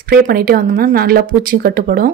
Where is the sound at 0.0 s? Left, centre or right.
Right.